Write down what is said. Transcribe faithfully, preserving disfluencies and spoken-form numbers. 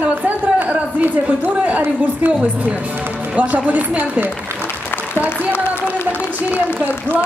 Центра развития культуры Оренбургской области. Ваши аплодисменты. Татьяна Анатольевна Гончаренко, глава.